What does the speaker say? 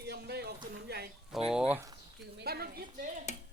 ยังไม่ได้ออกถนนใหญ่ โอ้ บ้านน้องกิ๊บเด้